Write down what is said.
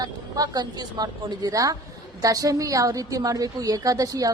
ತುಂಬಾ ಕನ್ಫ್ಯೂಸ್ ಮಾಡ್ಕೊಂಡಿದ್ದೀರಾ. ದಶಮಿ ಯಾವ ರೀತಿ ಮಾಡಬೇಕು, ಏಕಾದಶಿ ಯಾವ.